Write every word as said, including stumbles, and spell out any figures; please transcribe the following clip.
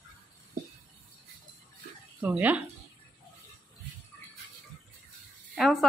Tuh ya. Elsa.